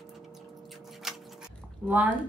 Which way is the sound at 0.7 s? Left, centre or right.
Centre.